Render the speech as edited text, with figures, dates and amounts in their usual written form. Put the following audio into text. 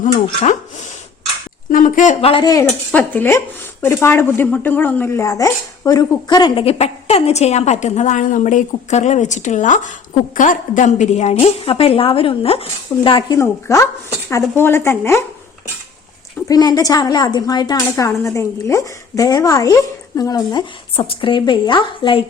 നോക്കാം. നമുക്ക് വളരെ എളുപ്പത്തിൽ ഒരുപാട് ബുദ്ധിമുട്ടുകളൊന്നുമില്ലാതെ ഒരു കുക്കർ ഉണ്ടെങ്കിൽ പെട്ടെന്ന് ചെയ്യാൻ പറ്റുന്നതാണ് നമ്മുടെ ഈ കുക്കറിൽ വെച്ചിട്ടുള്ള കുക്കർ ദം ബിരിയാണി. അപ്പോൾ എല്ലാവരും ഒന്ന് ഉണ്ടാക്കി നോക്കുക. അതുപോലെ തന്നെ പിന്നെ എന്റെ ചാനൽ ആദ്യമായിട്ടാണ് കാണുന്നതെങ്കിൽ ദയവായി നിങ്ങളൊന്ന് സബ്സ്ക്രൈബ് ചെയ്യുക, ലൈക്ക്.